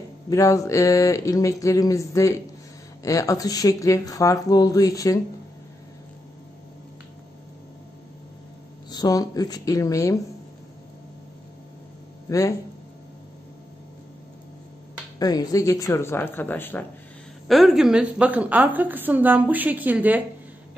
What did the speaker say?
Biraz ilmeklerimizde atış şekli farklı olduğu için son 3 ilmeğim ve ön yüze geçiyoruz arkadaşlar. Örgümüz bakın arka kısımdan bu şekilde.